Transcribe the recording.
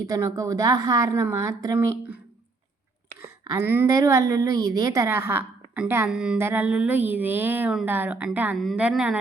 ఇతను ఒక ఉదాహరణ మాత్రమే. అందరూ అల్లుళ్ళు ఇదే తరహా అంటే అందరు అల్లుళ్ళు ఇదే ఉండారు అంటే అందరినీ.